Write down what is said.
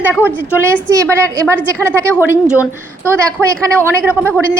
দেখো চলে এসেছি এবার যেখানে থাকে হরিণ জোন। তো দেখো এখানে অনেক রকমের হরিণ।